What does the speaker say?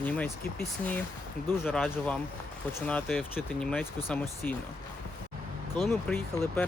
Німецькі пісні. Дуже раджу вам починати вчити німецьку самостійно. Коли ми приїхали.